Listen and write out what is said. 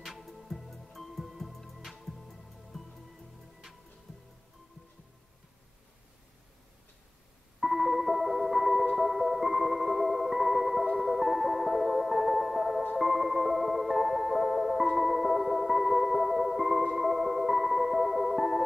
(no speech)